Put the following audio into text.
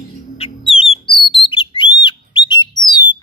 (no speech)